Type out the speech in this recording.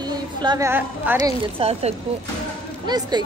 Flavia are înghețată cu Nesquik.